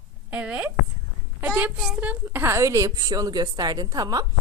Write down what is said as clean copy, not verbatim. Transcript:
Evet. Hadi yapıştıralım. Ha, öyle yapışıyor, onu gösterdin. Tamam.